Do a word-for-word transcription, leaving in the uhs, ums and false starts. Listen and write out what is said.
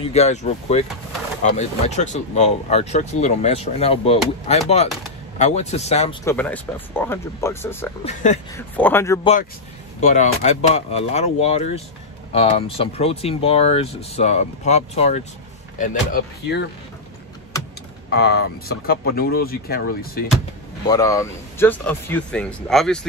You guys real quick. Um, my truck's, well, our truck's a little mess right now, but we, I bought, I went to Sam's Club and I spent four hundred bucks at Sam's, four hundred bucks. But uh, I bought a lot of waters, um, some protein bars, some Pop-Tarts, and then up here, um, some cup of noodles you can't really see, but um, just a few things. Obviously,